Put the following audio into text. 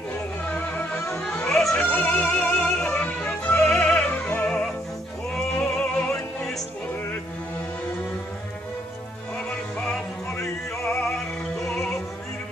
Così fulmine afferra ogni suo detto. Cavalcavo vegliardo il.